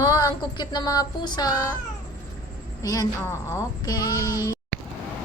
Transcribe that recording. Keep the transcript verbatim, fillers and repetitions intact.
Oh, ang kukit ng mga pusa. Ayan, oh, okay.